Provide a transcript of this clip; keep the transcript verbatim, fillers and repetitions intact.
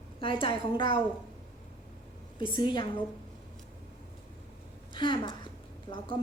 รายจ่ายของเราไปซื้อยางลบ ห้า บาท เราก็